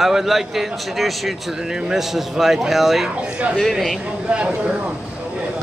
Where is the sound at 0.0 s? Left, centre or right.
Centre.